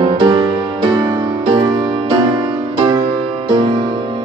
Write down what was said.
(no speech)